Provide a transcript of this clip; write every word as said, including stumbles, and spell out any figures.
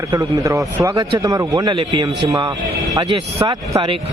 ખેડૂત મિત્રો, સ્વાગત છે તમારું ગોંડલ એપીએમસીમાં. આજે સાત તારીખ.